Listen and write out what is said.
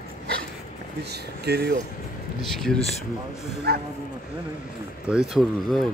Hiç geri yok. Hiç gerisi yok. Dayı torunu da.